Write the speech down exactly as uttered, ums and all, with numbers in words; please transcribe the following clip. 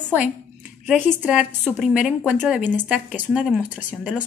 Fue registrar su primer encuentro de bienestar, que es una demostración de los